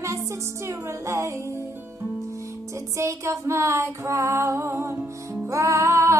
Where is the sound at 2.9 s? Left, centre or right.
Right.